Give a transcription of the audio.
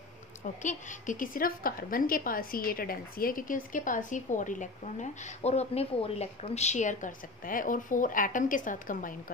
Okay, क्योंकि सिर्फ carbon के पास ही ये टेंडेंसी है, क्योंकि उसके पास ही 4 इलेक्ट्रॉन है और वो अपने 4 इलेक्ट्रॉन शेयर कर सकता है और 4 एटम के साथ कंबाइन कर।